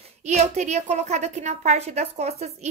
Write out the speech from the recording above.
E eu teria colocado aqui na parte das costas e